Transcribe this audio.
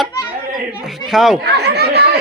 খাও।